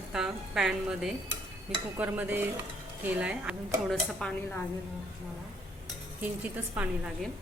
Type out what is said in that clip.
आता पॅनमध्ये मी कुकरमध्ये केला आहे, अजून थोडंसं पाणी लागेल मला, किंचितच पाणी लागेल.